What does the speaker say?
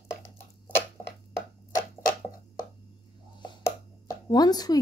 Once we